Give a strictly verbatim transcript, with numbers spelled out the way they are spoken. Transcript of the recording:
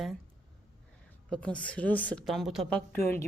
Bakın sırılsıklam bu tabak göl gibi.